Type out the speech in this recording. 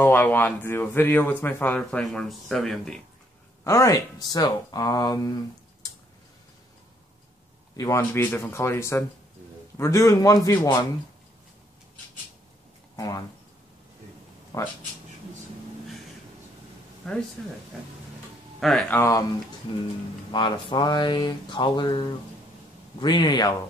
I wanted to do a video with my father playing Worms WMD. Alright, so, you wanted to be a different color, you said? Yeah. We're doing 1v1. Hold on. What? I already said it. Alright, modify, color, green or yellow?